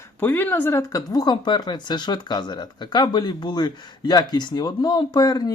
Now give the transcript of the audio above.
Повільна зарядка, 2 амперний — це швидка зарядка. Кабелі були якісні 1 амперні.